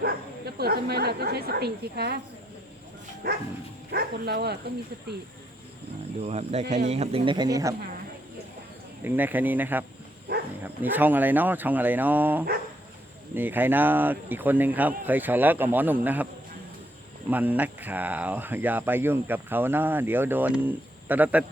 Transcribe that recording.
จะเปิดทำไมล่ะก็ใช้สติสิคะ คนเราอ่ะต้องมีสติ ดูครับได้แค่นี้ครับ ดึงได้แค่นี้ครับ ดึงได้แค่นี้นะครับ นี่ครับ นี่ช่องอะไรเนาะช่องอะไรเนาะนี่ใครนะอีกคนหนึ่งครับ เคยฉลอกกับหมอหนุ่มนะครับ มันนักข่าว อย่าไปยุ่งกับเขานะเดี๋ยวโดนตะตะ